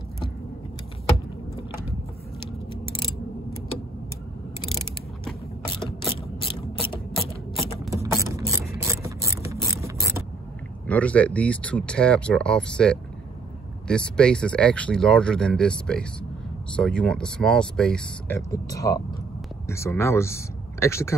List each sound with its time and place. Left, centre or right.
6.0 s ratchet: left
7.9 s mechanisms: centre
9.0 s ratchet: centre
10.9 s speech: centre
18.5 s speech: centre